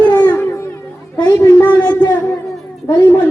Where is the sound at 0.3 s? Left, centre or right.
Left.